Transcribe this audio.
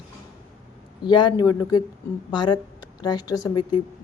या निवडणुकीत भारत राष्ट्र समिती.